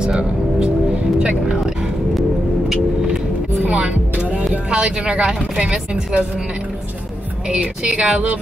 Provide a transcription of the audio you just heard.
So check him out. Come on. Kylie Jenner got him famous in 2008. She got a little